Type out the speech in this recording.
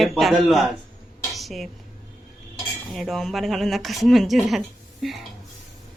बदललो आज. शेप आणि डोंबार घालू नकास म्हणजे झालं.